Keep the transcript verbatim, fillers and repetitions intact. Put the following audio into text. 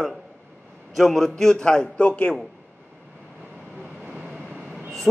જો મૃત્યુ થાય તો કેવું?